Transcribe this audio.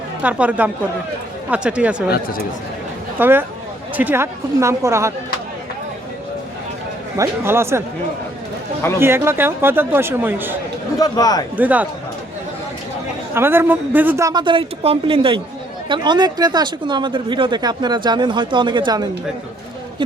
তারপরে দাম করবে। আচ্ছা ঠিক আছে ভাই। আচ্ছা ঠিক আছে। তবে ছিটি হাট খুব নাম করা হাট। ভাই ভালো আছেন? কি এগুলো কেমন, কয় দাঁত বয়সের মহিষ? দুদাঁত ভাই। দুই দাঁত। আমাদের বিরুদ্ধে আমাদের একটু কমপ্লেন দেয়, কারণ অনেক ক্রেতা আসে কোনো আমাদের ভিডিও দেখে, আপনারা জানেন হয়তো অনেকে জানেন না।